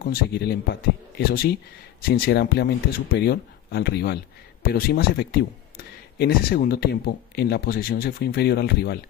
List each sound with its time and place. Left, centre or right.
0.0 s speech: left